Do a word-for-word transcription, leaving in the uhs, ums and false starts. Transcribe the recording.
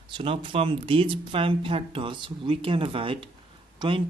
So now from these prime factors we can write twenty.